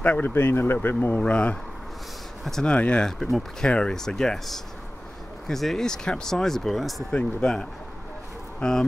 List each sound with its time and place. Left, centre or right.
0.0 s speech: left
0.3 s speech: left
1.2 s speech: centre